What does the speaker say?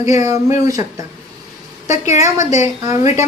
मिळवू शकता. तर केळ्यामध्ये व्हिटॅमिन.